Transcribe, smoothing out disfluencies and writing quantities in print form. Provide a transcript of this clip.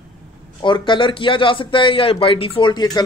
और कलर किया जा सकता है या बाय डिफॉल्ट ये कलर?